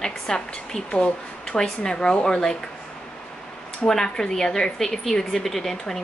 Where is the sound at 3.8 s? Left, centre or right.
Centre.